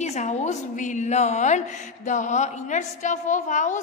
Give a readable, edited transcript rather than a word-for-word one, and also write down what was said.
House we learn the inner stuff of house.